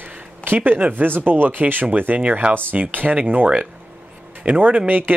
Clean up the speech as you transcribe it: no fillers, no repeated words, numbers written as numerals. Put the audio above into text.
Keep it in a visible location within your house so you can't ignore it. In order to make